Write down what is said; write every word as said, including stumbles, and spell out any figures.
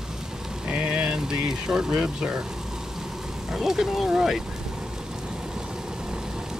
And the short ribs are, are looking all right.